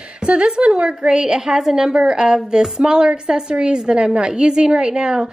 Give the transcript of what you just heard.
So this one worked great. It has a number of the smaller accessories that I'm not using right now.